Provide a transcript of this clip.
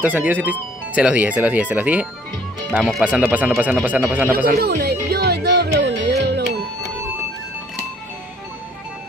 Sentido, se los dije, se los dije, se los dije. Vamos pasando, pasando, pasando, pasando, pasando, pasando. Yo doblo uno, yo doblo uno, yo doblo uno.